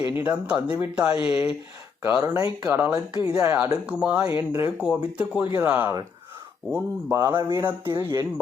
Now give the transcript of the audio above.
என்னிடம் தந்துவிட்டாயே, கருணை கடலுக்கு இதை அடுக்குமா என்று கோபித்துக் கொள்கிறார். உன் பலவீனத்தில் என்